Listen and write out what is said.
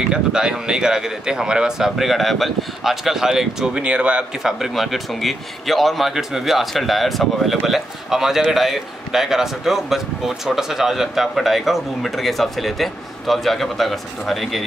क्या तो डाई हम नहीं करा के देते, हमारे पास फैब्रिक का डायबल आजकल हर एक जो भी नियर बाय आपकी फैब्रिक मार्केट्स होंगी या और मार्केट्स में भी आजकल डायर सब अवेलेबल है, आप वहाँ जाकर डाई करा सकते हो। बस बहुत छोटा सा चार्ज लगता है आपका डाई का, वो मीटर के हिसाब से लेते हैं, तो आप जाके पता कर सकते हो हर एक एरिया।